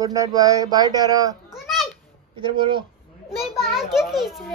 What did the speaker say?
Good night, bye bye Tara. Good night. इधर बोलो। मैं बाहर क्यों खींच रहे?